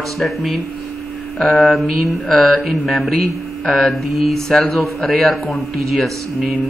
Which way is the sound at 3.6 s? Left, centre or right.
Centre.